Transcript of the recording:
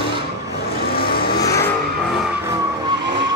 (no speech)